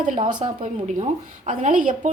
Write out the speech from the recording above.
அது லாஸாக போய் முடியும். அதனால எப்போ.